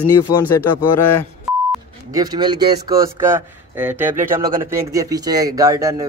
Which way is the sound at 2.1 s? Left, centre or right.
Centre.